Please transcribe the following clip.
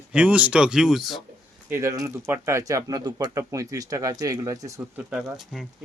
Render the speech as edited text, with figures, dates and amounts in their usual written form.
Huge stock, huge. এই ধরনের দুপাট্টা আছে আপনার, দুপাট্টা 35 টাকা আছে, এগুলো আছে 70 টাকা।